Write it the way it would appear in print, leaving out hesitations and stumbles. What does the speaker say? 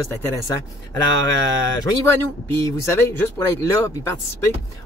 C'est intéressant. Alors, joignez-vous à nous. Puis vous savez, juste pour être là puis participer,